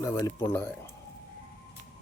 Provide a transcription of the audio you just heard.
നല്ല വലിപ്പമുള്ള കായ.